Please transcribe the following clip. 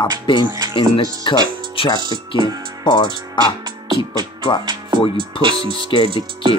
I've been in the cut, trafficking bars. I keep a Glock for you pussy scared to get.